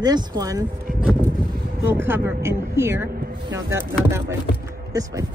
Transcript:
This one will cover in here. No, not that way. This way.